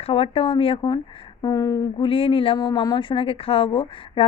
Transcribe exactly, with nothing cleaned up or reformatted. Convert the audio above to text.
খাবারটাও আমি এখন গুলিয়ে নিলাম ও মামা সোনাকে খাওয়াবো।